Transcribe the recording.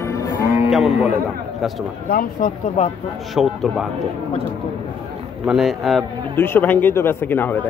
কেমন বলে দাম কাস্টমার? দাম 70-72। 70-72। 75। মানে 200 ভেঙ্গেই তো বেচা কিনা হবে, তাই?